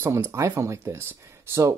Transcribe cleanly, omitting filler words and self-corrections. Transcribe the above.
Someone's iPhone like this. So